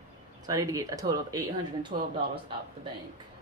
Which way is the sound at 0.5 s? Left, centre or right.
Centre.